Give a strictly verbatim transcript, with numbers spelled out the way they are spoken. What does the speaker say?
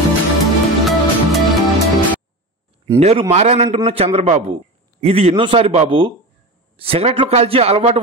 నేను మారానంటున్న చంద్రబాబు, ఇది ఎన్నోసారి బాబు? సిగరెట్లు కాల్చే అలవాటు.